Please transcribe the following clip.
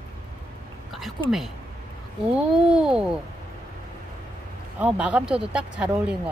깔끔해. 오, 마감토도 딱 잘 어울리는 것.